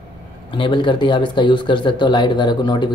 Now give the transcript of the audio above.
Enable करते ही आप इसका यूज़ कर सकते हो। लाइट वगैरह को नोटिफिकेशन।